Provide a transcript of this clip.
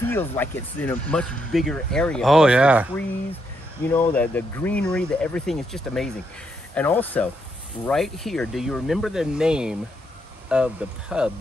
Feels like it's in a much bigger area. Oh, yeah. The trees, you know, the greenery, the everything is just amazing. And also, right here, do you remember the name of the pub?